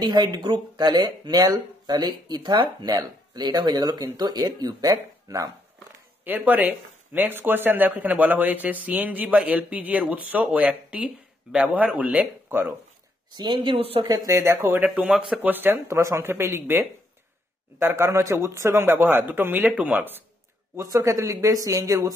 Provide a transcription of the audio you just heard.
Aldehyde group, তাহলে ন্যাল, তাহলে ইথান্যাল, তাহলে এটা হয়ে গেল কিন্তু এর ইউপ্যাক নাম। এরপরে নেক্সট কোয়েশ্চেন দেখো, এখানে বলা হয়েছে সিএনজি বা এলপিজি এর উৎস ও একটি ব্যবহার উল্লেখ করো। সিএনজির উৎস ক্ষেত্রে দেখো এটা 2 মার্কসের কোয়েশ্চেন, তোমরা সংক্ষেপেই লিখবে, তার কারণ হচ্ছে উৎস এবং ব্যবহার দুটো মিলে 2 মার্কস। উৎসের ক্ষেত্রে লিখবে সিএনজির উৎস।